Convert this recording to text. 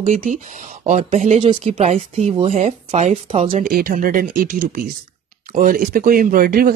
गई थी और पहले जो इसकी प्राइस थी वो है 5880 रुपीज़। और इस पर कोई एम्ब्रॉयडरी।